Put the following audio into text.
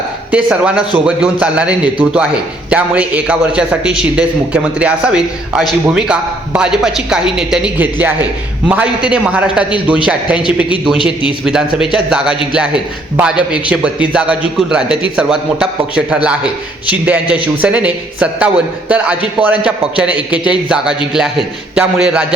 ते सर्वांना सोबत घेऊन चालणारे नेतृत्व आहे. त्यामुळे एका वर्षासाठी शिंदेच मुख्यमंत्री असावेत अशी भूमिका भाजपाची काही नेत्यांनी घेतली आहे. महायुतीने महाराष्ट्रातील 288 पैकी 230 विधानसभेच्या जागा जिंकल्या आहेत. भाजप 132 जागा जिंकून राज्यातील सर्वात मोठा पक्ष ठरला आहे. शिंदे यांच्या शिवसेनेने 57 तर अजित पवार यांच्या पक्षाने 41 जागा जिंकल्या आहेत. त्यामुळे राज्यात.